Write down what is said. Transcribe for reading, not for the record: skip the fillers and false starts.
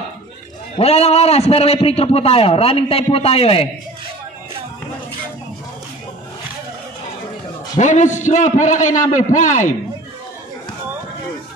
Wala lang oras pero may free throw po tayo. Running time po tayo eh. Bonus throw para kay number 5.